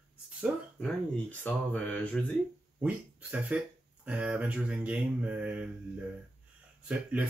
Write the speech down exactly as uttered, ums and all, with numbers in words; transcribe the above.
C'est ça? Ouais, qui sort euh, jeudi. Oui, tout à fait. Euh, Avengers Endgame, euh, le, ce- le